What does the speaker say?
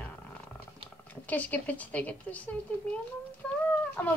Keşke peçete getirseydim yanımda. Ama